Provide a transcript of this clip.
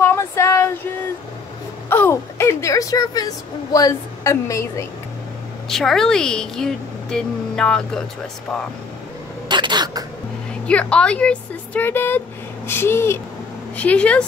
Massages. Oh, and their service was amazing. Charlie, you did not go to a spa. Tuck tuck. All your sister did, she just